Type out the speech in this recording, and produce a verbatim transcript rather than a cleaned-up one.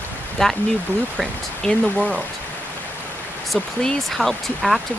that new blueprint in the world. So please help to activate.